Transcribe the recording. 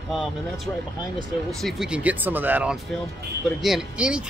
And that's right behind us there. We'll see if we can get some of that on film. But again, any